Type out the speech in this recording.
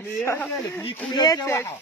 100,000 les couleurs تاعها.